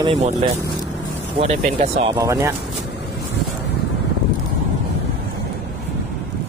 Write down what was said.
ไม่หมดเลย ว่าได้เป็นกระสอบอ่ะวันเนี้ย